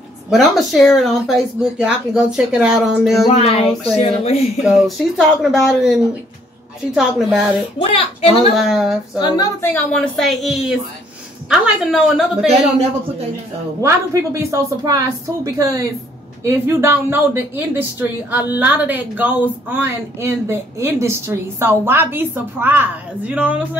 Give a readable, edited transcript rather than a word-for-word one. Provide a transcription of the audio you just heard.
But I'm going to share it on Facebook. Y'all can go check it out on there. You know what I'm saying? So she's talking about it, and she talking about it. Well, and on live. So. Another thing I want to say is, I like to know another thing. They don't never put their so. Why do people be so surprised too? Because if you don't know the industry, a lot of that goes on in the industry. So why be surprised? You know what I'm saying?